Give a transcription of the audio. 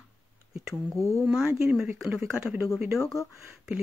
Vitunguu maji nimevikata vidogo vidogo.